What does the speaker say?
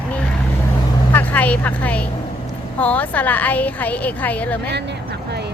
นี่ ผักไห่ ผักไห่ หอสระไอ ไหเอกไห่ เหรอแม่ นั่นเนี่ย ผักไห่